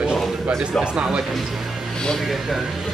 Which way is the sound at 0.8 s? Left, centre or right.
Right.